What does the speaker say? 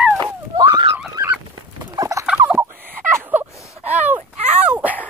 Ow! Ow! Ow!